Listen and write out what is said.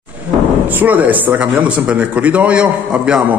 Sulla destra, camminando sempre nel corridoio, abbiamo